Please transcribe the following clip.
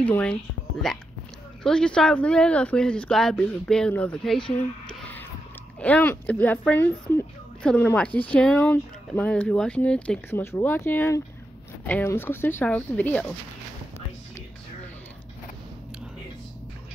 Doing that. So let's get started with the video. Don't forget to subscribe, hit the bell notification. And if you have friends, tell them to watch this channel. If you're watching this, thank you so much for watching. And let's go start with the video. I see a turtle. It's